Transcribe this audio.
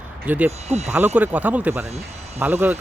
যদি খুব ভালো করে কথা বলতে পারেন, ভালো করে।